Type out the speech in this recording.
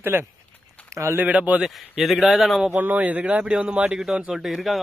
அள்ளு விட போகுது. எதுக்குடா இதை நம்ம பண்ணோம், எதுக்குடா இப்படி வந்து மாட்டிக்கிட்டோம்னு சொல்லிட்டு இருக்காங்க.